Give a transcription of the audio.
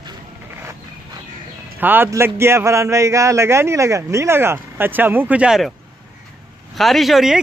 हाथ लग गया फरहान भाई का, लगा नहीं लगा? नहीं लगा। अच्छा मुंह खुजा रहे हो, खारिश हो रही है।